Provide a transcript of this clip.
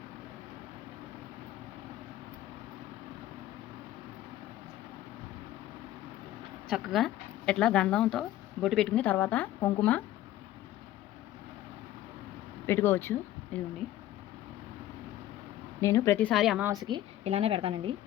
చక్కగా ఇట్లా గంధంతో బొట్టు పెట్టుకుని తర్వాత కుంకుమ పెట్టుకోవచ్చు. ఇదిగోండి, నేను ప్రతిసారి అమావాస్యకి ఇలానే పెడతానండి.